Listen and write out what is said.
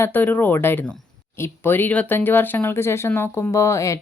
ഒരു റോഡായിരുന്നു. ഇപ്പോൾ ഒരു 25 വർഷങ്ങൾക്ക് ശേഷം നോക്കുമ്പോൾ.